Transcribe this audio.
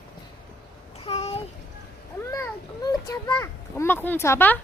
엄마 공 잡아. 엄마 공 잡아?